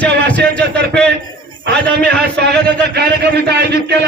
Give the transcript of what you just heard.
वासियांच्या तर्फे आज आम्ही हा स्वागताचा कार्यक्रम इथं आयोजित केला.